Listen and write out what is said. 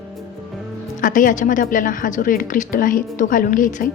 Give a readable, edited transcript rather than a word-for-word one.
आता याच्यामध्ये आपल्याला हा जो रेड क्रिस्टल आहे तो घालून घ्यायचा आहे.